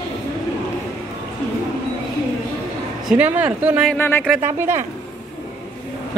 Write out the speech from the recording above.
Sini Amar, tuh naik kereta api tak?